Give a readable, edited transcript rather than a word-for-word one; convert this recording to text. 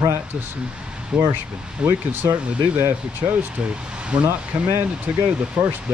Practice and worshiping. We can certainly do that if we chose to. We're not commanded to go the first